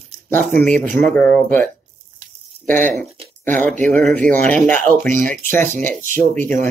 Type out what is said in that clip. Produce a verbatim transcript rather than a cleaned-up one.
Not from me, but from a girl, but that I'll do a review on it. I'm not opening it, testing it. She'll be doing.